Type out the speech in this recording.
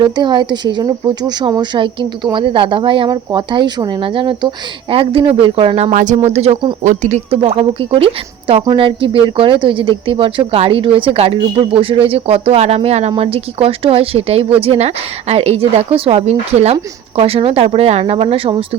বেরোতে হয়, তো সেই জন্য প্রচুর সমস্যা হয়। কিন্তু তোমাদের দাদাভাই আমার কথাই শোনে না, জানো তো, একদিনও বের করে না। মাঝে মধ্যে যখন অতিরিক্ত বকাবকি করি তখন আর কি বের করে। তো এই যে দেখতেই পাচ্ছ গাড়ি রয়েছে, গাড়ির উপর বসে রয়েছে কত আরামে, আর আমার যে কি কষ্ট হয় সেটাই বোঝে না। আর এই যে দেখো সয়াবিন খেলাম কষানো, তারপরে রান্নাবান্না সমস্ত।